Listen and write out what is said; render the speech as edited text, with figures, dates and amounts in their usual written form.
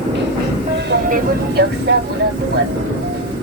동대문 역사문화공원.